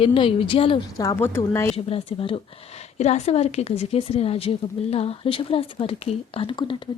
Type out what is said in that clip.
ఎన్నో విజయాలు రాబోతూ ఉన్నాయి. వృషభ రాశి వారు. ఈ రాశి వారికి గజకేసరి రాజయోగం వల్ల వృషభ రాశి వారికి అనుకున్నటువంటి